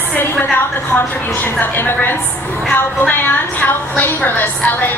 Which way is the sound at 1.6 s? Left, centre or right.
Left.